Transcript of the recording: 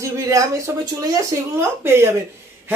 GB RAM এসবে চলে যায়, সেগুলো পেয়ে যাবেন।